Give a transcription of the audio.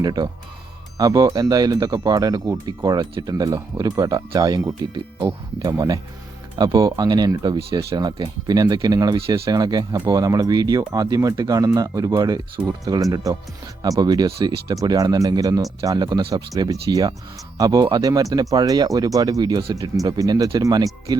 കേട്ടോ. അപ്പോൾ എന്തായാലും ഇതൊക്കെ പാടായിട്ട് കൂട്ടി കുഴച്ചിട്ടുണ്ടല്ലോ, ഒരു പേട്ട ചായയും കൂട്ടിയിട്ട്. ഓ എന്റെ മോനെ. അപ്പോൾ അങ്ങനെയാണ് കേട്ടോ വിശേഷങ്ങളൊക്കെ. പിന്നെ എന്തൊക്കെയാണ് നിങ്ങളെ വിശേഷങ്ങളൊക്കെ? അപ്പോൾ നമ്മളെ വീഡിയോ ആദ്യമായിട്ട് കാണുന്ന ഒരുപാട് സുഹൃത്തുക്കളുണ്ട് കേട്ടോ. അപ്പോൾ വീഡിയോസ് ഇഷ്ടപ്പെടുകയാണെന്നുണ്ടെങ്കിലൊന്ന് ചാനലൊക്കെ ഒന്ന് സബ്സ്ക്രൈബ് ചെയ്യുക. അപ്പോൾ അതേമാതിരി തന്നെ പഴയ ഒരുപാട് വീഡിയോസ് ഇട്ടിട്ടുണ്ടോ. പിന്നെ എന്താ വെച്ചാൽ മനക്കിൽ.